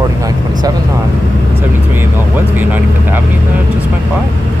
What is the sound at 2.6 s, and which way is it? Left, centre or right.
Speech, centre.